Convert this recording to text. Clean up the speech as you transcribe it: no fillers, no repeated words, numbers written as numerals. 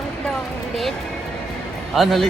Dong date. Ano.